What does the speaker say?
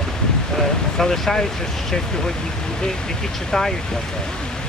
Залишаються ще сьогодні люди, які читають газети.